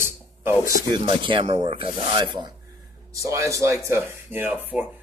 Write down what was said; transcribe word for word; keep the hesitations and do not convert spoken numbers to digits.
Oh, excuse my camera work. I have an iPhone. So I just like to, you know, for.